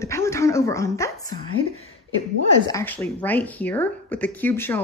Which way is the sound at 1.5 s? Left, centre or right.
Left.